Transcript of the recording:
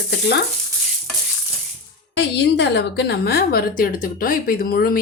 எடுத்துக்கலாம். இந்த அளவுக்கு நம்ம வறுத்து எடுத்துக்கிட்டோம். இப்போ இது முழுமையாக.